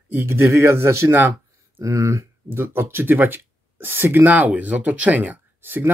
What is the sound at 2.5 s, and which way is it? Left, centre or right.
Speech, right.